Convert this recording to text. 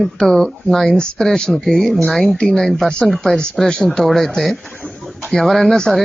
నా ఇన్స్పిరేషన్ కి 99% పర్స్పిరేషన్ తోడైతే ఎవరైనా సరే.